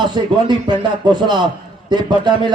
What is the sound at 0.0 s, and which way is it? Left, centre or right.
A man's voice, centre.